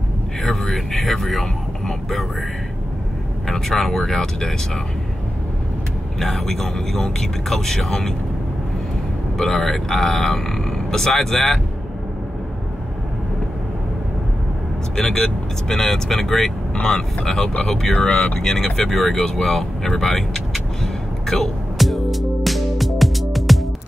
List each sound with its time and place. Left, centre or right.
0.4 s speech: centre
3.4 s speech: centre
6.1 s speech: centre
9.4 s speech: centre
15.0 s speech: centre
16.8 s speech: centre
17.9 s speech: left
18.4 s vehicle: centre